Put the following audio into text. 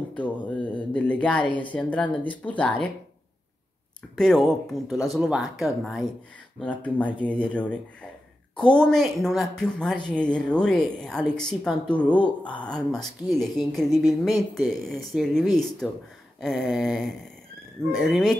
Delle gare che si andranno a disputare, però appunto la slovacca ormai non ha più margine di errore. Come non ha più margine di errore Alexis Pinturault al maschile, che incredibilmente si è rivisto rimette.